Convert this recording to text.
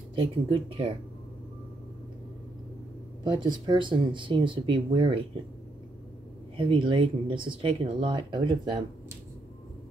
Taking good care. But this person seems to be weary, heavy laden. This has taken a lot out of them.